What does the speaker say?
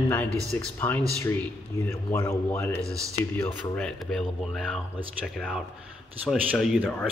96 Pine Street, Unit 101 is a studio for rent available now. Let's check it out. Just want to show you there are